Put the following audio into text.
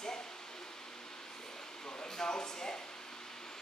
Sit. Sit. Good. No, sit.